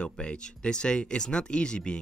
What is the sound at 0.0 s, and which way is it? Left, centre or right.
Speech, left.